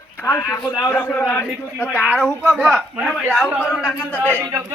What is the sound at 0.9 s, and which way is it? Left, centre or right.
Speech, left.